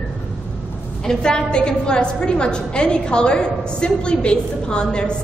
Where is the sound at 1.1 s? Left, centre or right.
Centre.